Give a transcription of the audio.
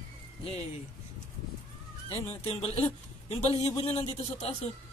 Yay! Ayun, oh, ito yung balahibo niya nandito sa taas, oh.